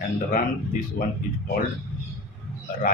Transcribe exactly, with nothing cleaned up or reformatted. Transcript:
And run this one is called.